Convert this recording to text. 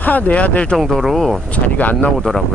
파내야 될 정도로 자리가 안 나오더라고요.